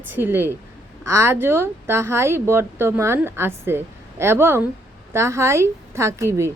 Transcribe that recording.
ছিলে, আজও তাহাই বর্তমান আছে এবং তাহাই থাকিবে।